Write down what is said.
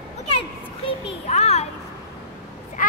Look at its creepy eyes. Its